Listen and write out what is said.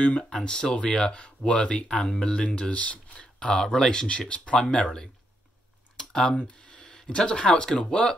And Sylvia, Worthy and Melinda's relationships primarily. In terms of how it's going to work,